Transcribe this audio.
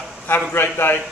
Have a great day.